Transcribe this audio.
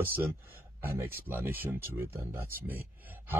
Person an explanation to it, and that's me.